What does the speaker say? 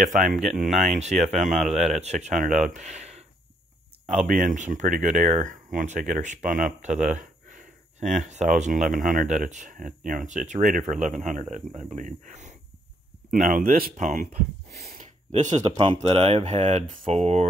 If I'm getting 9 CFM out of that at 600, I'll be in some pretty good air once I get her spun up to the 1,000, 1,100 that it's, you know, it's rated for 1,100, I believe. Now this pump, this is the pump that I have had for